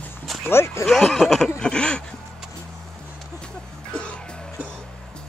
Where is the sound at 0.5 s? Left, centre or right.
Left.